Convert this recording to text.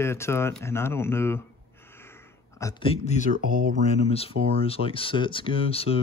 Chatot, and I don't know. I think these are all random as far as like sets go, so.